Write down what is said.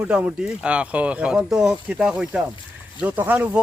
মোটামুটি। এখন তো কিতা কইতাম, যতখান।